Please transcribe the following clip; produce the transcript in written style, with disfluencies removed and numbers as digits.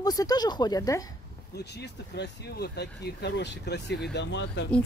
Автобусы тоже ходят, да? Ну, чисто, красиво, такие хорошие, красивые дома. Так.